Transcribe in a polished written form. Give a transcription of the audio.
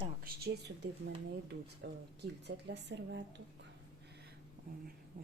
Так, ще сюди в мене йдуть кільця для серветок.